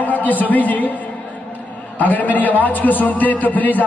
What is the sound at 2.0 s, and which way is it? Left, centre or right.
A man's voice, left.